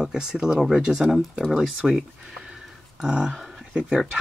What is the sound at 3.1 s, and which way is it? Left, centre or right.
Speech, centre.